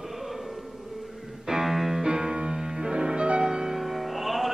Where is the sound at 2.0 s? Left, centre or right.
Centre.